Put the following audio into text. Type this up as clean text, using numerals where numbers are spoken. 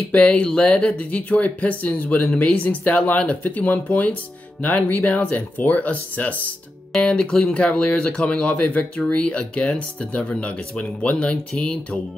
Bey led the Detroit Pistons with an amazing stat line of 51 points, 9 rebounds, and 4 assists. And the Cleveland Cavaliers are coming off a victory against the Denver Nuggets, winning 119 to